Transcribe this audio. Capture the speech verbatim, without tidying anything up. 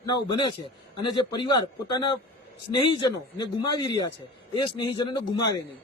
ઘટનાઓ બને છે અને જે પરિવાર પોતાના સ્નેહીજનોને ગુમાવી રહ્યા છે, એ સ્નેહીજનોને ગુમાવે નહીં.